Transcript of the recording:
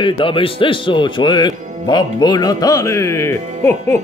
Da me stesso, cioè Babbo Natale!